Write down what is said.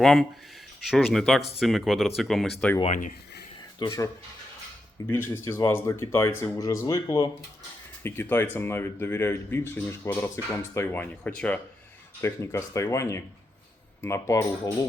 Вам, що ж не так з цими квадроциклами з Тайвані. То що більшість із вас до китайців вже звикло, і китайцям навіть довіряють більше, ніж квадроциклам з Тайвані. Хоча техніка з Тайвані на пару голов.